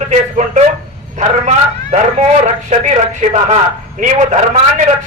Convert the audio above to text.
చేసుకుంటూ ధర్మో రక్షతి రక్షిత, నీవు ధర్మాన్ని.